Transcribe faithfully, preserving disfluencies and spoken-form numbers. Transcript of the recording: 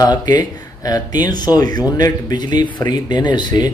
कि तीन सौ यूनिट बिजली फ्री देने से।